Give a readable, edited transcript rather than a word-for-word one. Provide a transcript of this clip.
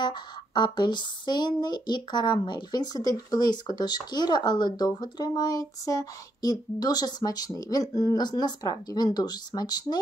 апельсини і карамель. Він сидить близько до шкіри, але довго тримається і дуже смачний. Він насправді він дуже смачний.